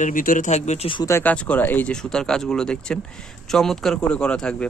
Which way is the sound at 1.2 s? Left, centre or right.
Left.